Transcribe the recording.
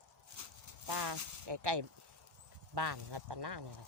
ป่าใกล้ๆ บ้านรัตนาเนี่ยล่ะ